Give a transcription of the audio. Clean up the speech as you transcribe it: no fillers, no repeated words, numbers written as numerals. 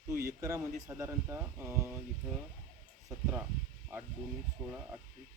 तो एकरामध्ये साधारणतः इथं 17, 8 दोन्ही 16, 8 त्रिक.